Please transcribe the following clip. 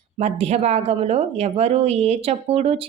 మధ్య భాగంలో ఎవరూ ఏ చప్పుడు.